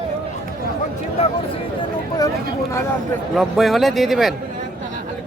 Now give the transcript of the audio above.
এখন চিন্তা করছি যে 90 হলে দিব, নাহলে আর 90 হলে দিয়ে দিবেন।